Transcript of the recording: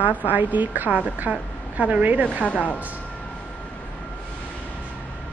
RFID card reader cutouts.